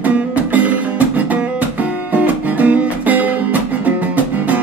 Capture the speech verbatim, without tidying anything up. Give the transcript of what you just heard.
(no speech)